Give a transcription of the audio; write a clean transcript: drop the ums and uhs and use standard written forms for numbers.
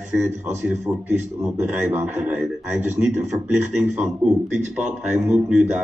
40 als hij ervoor kiest om op de rijbaan te rijden. Hij heeft dus niet een verplichting van oeh, fietspad, hij moet nu daar.